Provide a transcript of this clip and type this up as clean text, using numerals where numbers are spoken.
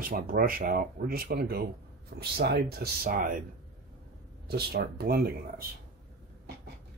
My brush out, we're just going to go from side to side to start blending this.